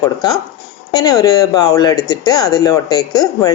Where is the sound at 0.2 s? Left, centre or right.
Centre.